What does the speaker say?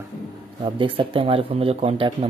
तो आप देख सकते हैं हमारे फ़ोन में जो कॉन्टैक्ट नंबर।